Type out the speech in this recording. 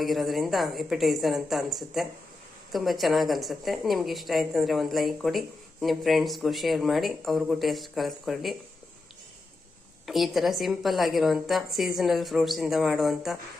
ಆಗಿರೋದ್ರಿಂದ ಎಪಿಟೈಸರ್ ಅಂತ ಅನಿಸುತ್ತೆ, ತುಂಬ ಚೆನ್ನಾಗಿ ಅನಿಸುತ್ತೆ. ನಿಮ್ಗೆ ಇಷ್ಟ ಆಯ್ತು ಅಂದರೆ ಒಂದು ಲೈಕ್ ಕೊಡಿ, ನಿಮ್ಮ ಫ್ರೆಂಡ್ಸ್ಗೂ ಶೇರ್ ಮಾಡಿ, ಅವ್ರಿಗೂ ಟೇಸ್ಟ್ ಕಲ್ತ್ಕೊಳ್ಳಿ. ಈ ಥರ ಸಿಂಪಲ್ ಆಗಿರುವಂಥ ಸೀಸನಲ್ ಫ್ರೂಟ್ಸಿಂದ ಮಾಡುವಂಥ.